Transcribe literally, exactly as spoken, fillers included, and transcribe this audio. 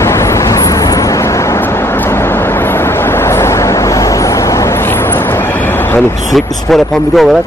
Hani sürekli spor yapan biri olarak.